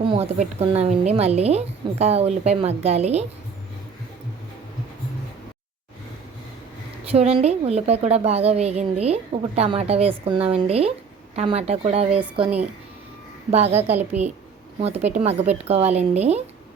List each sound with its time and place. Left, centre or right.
0.0 s a woman's voice: right
7.1 s a woman's voice: right
13.5 s a woman's voice: right
13.9 s a woman's voice: centre
14.8 s a woman's voice: right